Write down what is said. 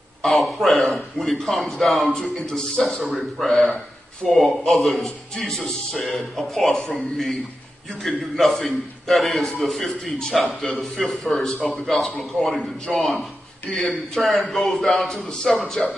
Our prayer when it comes down to intercessory prayer for others. Jesus said, apart from me, you can do nothing. That is the 15th chapter, the 5th verse of the Gospel according to John. He in turn goes down to the 7th chapter.